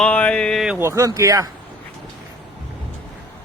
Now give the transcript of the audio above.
อยหัวเครื่องเกียร์